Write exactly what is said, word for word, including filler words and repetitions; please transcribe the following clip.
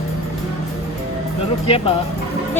แล้วลูกเจี๊ยบเหรอ